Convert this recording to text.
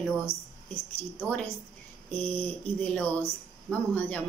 Los escritores y de los, vamos a llamar,